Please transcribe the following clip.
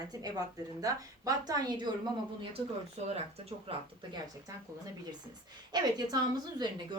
Ebatlarında battaniye diyorum ama bunu yatak örtüsü olarak da çok rahatlıkla gerçekten kullanabilirsiniz. Evet, yatağımızın üzerinde.